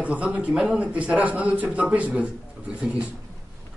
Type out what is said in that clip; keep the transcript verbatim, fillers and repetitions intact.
Εκδοθέντων κειμένων εκ της Ιεράς Συνόδου της Επιτροπής Βιβλιοθηκής.